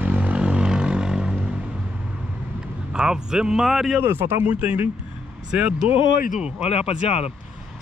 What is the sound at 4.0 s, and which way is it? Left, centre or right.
Speech, right.